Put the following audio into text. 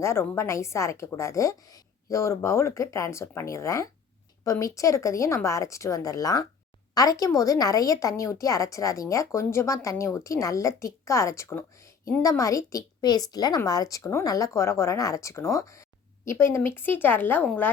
ரொம்ப நைஸாக அரைக்கக்கூடாது. இதை ஒரு பவுலுக்கு ட்ரான்ஸ்ஃபர் பண்ணிடுறேன். இப்போ மிச்சம் இருக்கிறதையும் நம்ம அரைச்சிட்டு வந்துடலாம். அரைக்கும் போது நிறைய தண்ணி ஊற்றி அரைச்சிடாதீங்க. கொஞ்சமாக தண்ணி ஊற்றி நல்லா திக்காக அரைச்சிக்கணும். இந்த மாதிரி திக் பேஸ்ட்டில் நம்ம அரைச்சிக்கணும். நல்லா கொர கொரன்னு அரைச்சிக்கணும். இப்போ இந்த மிக்சி ஜாரில் உங்களால்